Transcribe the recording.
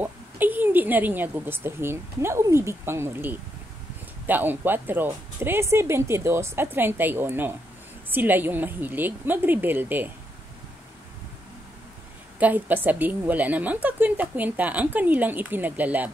Ay hindi na rin niya gugustuhin na umibig pang muli. Taong 4, 13, 22 at 31. Sila yung mahilig magrebelde. Kahit pa sabihin wala namang kakwenta-kwenta ang kanilang ipinaglalaban.